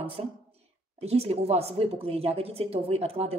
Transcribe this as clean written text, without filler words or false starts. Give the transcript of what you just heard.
Если у вас выпуклые ягодицы, то вы откладываете.